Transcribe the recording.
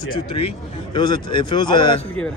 2, 3. If it was a.